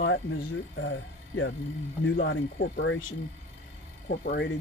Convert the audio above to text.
Light, Missouri, Nulite Incorporated.